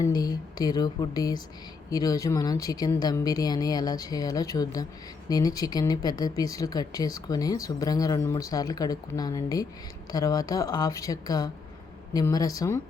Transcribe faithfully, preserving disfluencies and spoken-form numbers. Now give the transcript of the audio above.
అండి తిరు ఫుడ్డీస్. ఈరోజు మనం చికెన్ దమ్ బిర్యానీ ఎలా చేయాలో చూద్దాం. నేను చికెన్ని పెద్ద పీసులు కట్ చేసుకొని శుభ్రంగా రెండు మూడు సార్లు కడుక్కున్నానండి. తర్వాత హాఫ్ చెక్క నిమ్మరసం.